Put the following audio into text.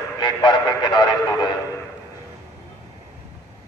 Platform के किनारे सो रहे हैं।